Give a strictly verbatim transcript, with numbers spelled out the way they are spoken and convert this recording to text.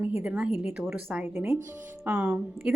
ಇದನ್ನು ಇಲ್ಲಿ ತೋರಿಸ್ತಾ ಇದ್ದೀನಿ. ಇದು.